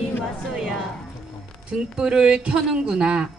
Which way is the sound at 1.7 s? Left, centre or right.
Right.